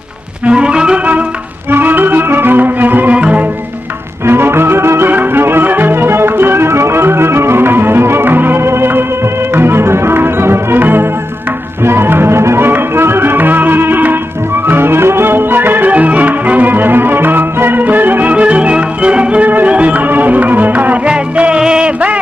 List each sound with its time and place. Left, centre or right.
0.5 s music: centre
1.7 s music: right
3.2 s music: right
4.3 s music: right
15.9 s music: right
18.3 s music: right
21.1 s music: right